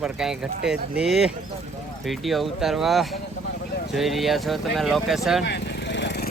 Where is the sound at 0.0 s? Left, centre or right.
Centre.